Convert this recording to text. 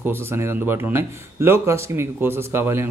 Courses అనేది అందుబాటులో ఉన్నాయి. లో కాస్ట్కి మీకు కోర్సెస్ కావాలి.